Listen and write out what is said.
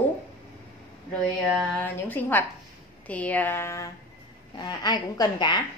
Rồi những sinh hoạt thì ai cũng cần cả.